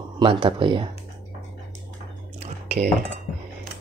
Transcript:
Mantap ya. Oke.